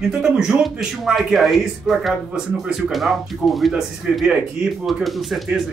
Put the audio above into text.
Então tamo junto, deixa um like aí, se por acaso você não conhecia o canal, te convido a se inscrever aqui, porque eu tenho certeza